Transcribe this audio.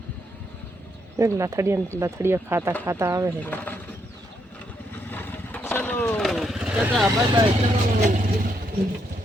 લથડિયા લથડિયા ખાતા ખાતા આવે છે. ચલો, ટાટા, બાય બાય, ચલો.